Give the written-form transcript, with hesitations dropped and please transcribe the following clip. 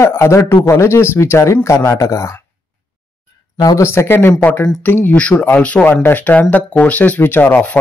Other two colleges which are in Karnataka. Now the second important thing, you should also understand the courses which are offered.